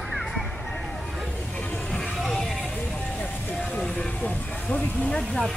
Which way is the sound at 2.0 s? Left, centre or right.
Centre.